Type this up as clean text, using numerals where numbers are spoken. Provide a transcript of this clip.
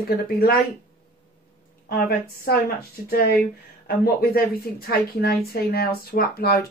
Going to be late. I've had so much to do, and what with everything taking 18 hours to upload,